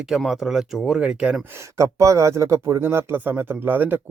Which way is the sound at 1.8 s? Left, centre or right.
Right.